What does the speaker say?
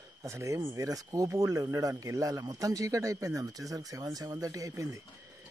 అసలు ఏం వేరే స్కోప్ కూడా లేదు ఉండడానికి. వెళ్ళాలి, మొత్తం చీకటి అయిపోయింది. అని వచ్చేసరికి 7, 7:30 అయిపోయింది.